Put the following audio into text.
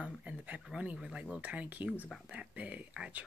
And the pepperoni were like little tiny cubes about that big. I